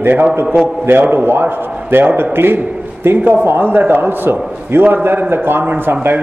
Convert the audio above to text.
They have to cook, they have to wash, they have to clean. Think of all that also. You are there in the convent sometimes.